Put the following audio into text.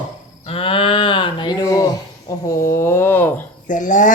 ไหนดู โอ้โห เสร็จแล้ว